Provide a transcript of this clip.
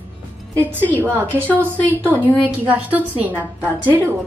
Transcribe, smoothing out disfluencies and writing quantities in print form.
で、次は化粧水と乳液が一つになったジェルを。